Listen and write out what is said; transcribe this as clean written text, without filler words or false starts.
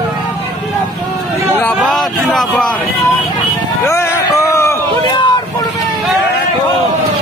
जिंदाबाद, जिंदाबाद।